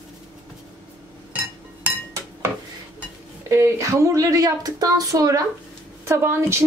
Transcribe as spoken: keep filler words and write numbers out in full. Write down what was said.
E, hamurları yaptıktan sonra tabağın içine